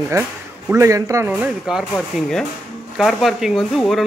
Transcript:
உள்ளே என்ட்ரானோன்னே இது car parking. Car parking வந்து ஓரளவு.